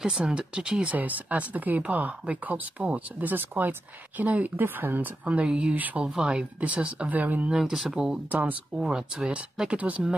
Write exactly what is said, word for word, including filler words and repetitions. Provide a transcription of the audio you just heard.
Listened to Jesus at the Gay Bar by Cub Sports. This is quite, you know, different from their usual vibe. This has a very noticeable dance aura to it, like it was